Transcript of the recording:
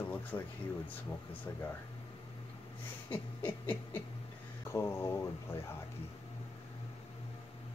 It looks like he would smoke a cigar. Go home and play hockey.